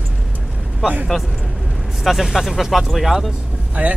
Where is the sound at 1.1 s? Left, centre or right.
Centre.